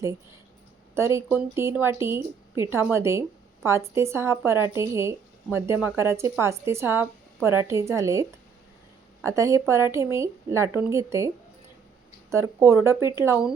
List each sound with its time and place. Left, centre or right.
0.9 s speech: centre
12.3 s speech: centre